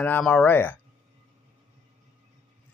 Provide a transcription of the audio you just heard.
Amarea.